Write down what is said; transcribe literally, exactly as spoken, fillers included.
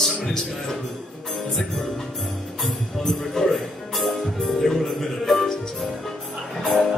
Some of these guys were, I think, were on the recording. They would have admitted it.